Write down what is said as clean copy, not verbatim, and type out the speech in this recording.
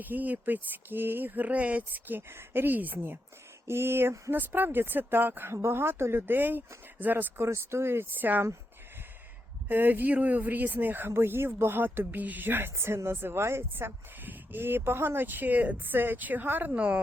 Єгипетські, і грецькі, різні. І насправді це так, багато людей зараз користуються вірою в різних богів, багатобіжжя це називається. І погано чи це чи гарно.